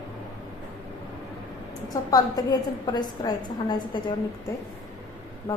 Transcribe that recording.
असं पालतं घ्यायचं, प्रेस करायचं, हाणायचं, त्याच्यावर निघते.